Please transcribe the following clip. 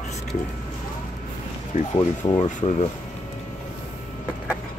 Just kidding. 344 for the.